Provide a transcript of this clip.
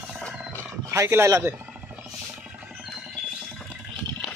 Hai khe laila de.